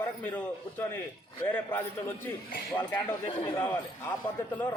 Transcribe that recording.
వరకు మీరు కూర్చొని వేరే ప్రాజెక్టులు వచ్చి వాళ్ళకి హ్యాండ్ ఓవర్ చేసి మీరు రావాలి. ఆ పద్ధతిలో.